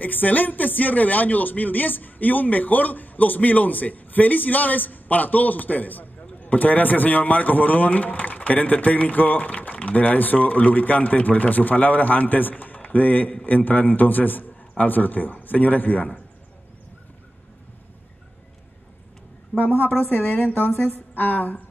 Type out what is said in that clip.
Excelente cierre de año 2010 y un mejor 2011. Felicidades para todos ustedes. Muchas gracias, señor Marcos Bordón, gerente técnico de la ESO Lubricantes, por estas sus palabras antes de entrar entonces al sorteo. Señora Escribana. Vamos a proceder entonces a